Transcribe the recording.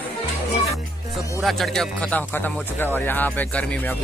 तो पूरा चढ़ के अब खत्म हो चुका है और यहाँ पे गर्मी में अभी।